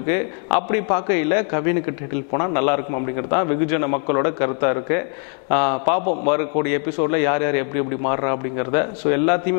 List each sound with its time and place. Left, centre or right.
0.0 s a man's voice: centre